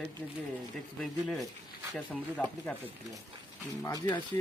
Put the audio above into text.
जे desk bench दिलेले आहेत त्या संबंधित आपली काय प्रतिक्रिया आहे? माझी अशी.